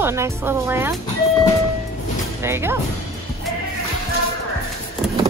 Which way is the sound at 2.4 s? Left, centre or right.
Centre.